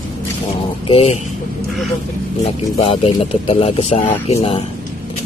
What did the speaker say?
Okay. Laking bagay na to talaga sa akin ah.